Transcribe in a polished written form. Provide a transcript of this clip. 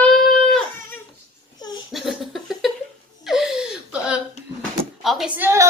Okay, so